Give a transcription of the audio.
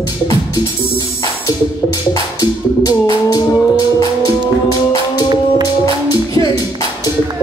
Okay.